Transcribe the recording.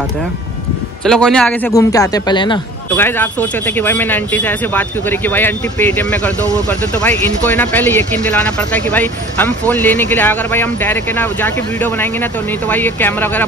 आते हैं। चलो कोई नहीं, आगे से घूम के आते हैं पहले ना। तो गाइस आप सोच रहे थे कि भाई मैंने आंटी से ऐसे बात क्यों करी कि भाई आंटी पेटीएम में कर दो वो कर दो, तो भाई इनको है ना पहले यकीन दिलाना पड़ता है कि भाई हम फ़ोन लेने के लिए अगर भाई हम डायरेक्ट है ना जाके वीडियो बनाएंगे ना तो नहीं तो भाई ये कैमरा वगैरह।